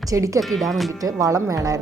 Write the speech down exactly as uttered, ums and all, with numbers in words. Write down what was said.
ചെടിക്കൊക്കെ ഇടാൻ വേണ്ടിയിട്ട് വളം വേണമായിരുന്നു.